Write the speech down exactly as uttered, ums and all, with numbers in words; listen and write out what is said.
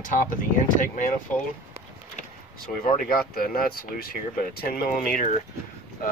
Top of the intake manifold. So we've already got the nuts loose here, but a ten millimeter.